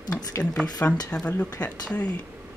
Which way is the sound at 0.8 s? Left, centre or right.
Left.